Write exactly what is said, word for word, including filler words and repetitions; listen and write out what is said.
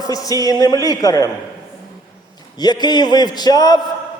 Професійним лікарем, який вивчав.